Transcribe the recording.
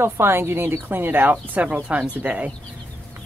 You'll find you need to clean it out several times a day.